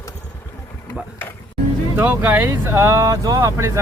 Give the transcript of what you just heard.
તો ગાઈઝ, જો આપણે.